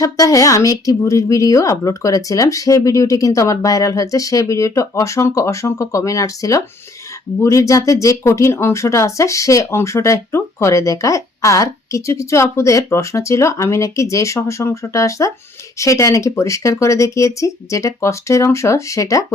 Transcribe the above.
সপ্তাহে আমি একটি বুড়ির ভিডিও আপলোড করেছিলাম, সেই ভিডিওটি কিন্তু আমার ভাইরাল হয়েছে। সেই ভিডিওটা অসংখ্য অসংখ্য কমেন্ট আসছিল, বুড়ির যাতে যে কঠিন অংশটা আছে সে অংশটা একটু করে দেখায়। আর কিছু কিছু আপুদের প্রশ্ন ছিল আমি নাকি যে সহজ অংশটা আছে সেটা নাকি পরিষ্কার করে দেখিয়েছি, যেটা কষ্টের অংশ সেটা।